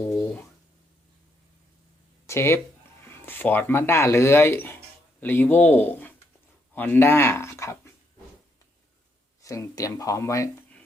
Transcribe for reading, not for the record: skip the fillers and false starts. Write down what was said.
เชฟ ฟอร์ดมาด้าเลื้อย รีโว ฮอนด้าครับ ซึ่งเตรียมพร้อมไว้